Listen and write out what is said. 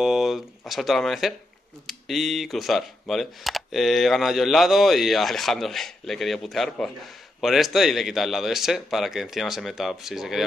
Asalto al amanecer y cruzar, ¿vale? He ganado yo el lado y a Alejandro le quería putear por esto y le he quitado el lado ese para que encima se meta, si se quería.